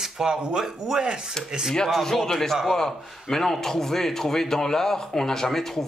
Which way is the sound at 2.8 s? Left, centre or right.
Centre.